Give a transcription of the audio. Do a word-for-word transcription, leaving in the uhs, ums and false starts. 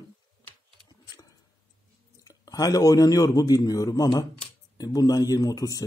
Hala oynanıyor mu bilmiyorum ama bundan yirmi otuz sene.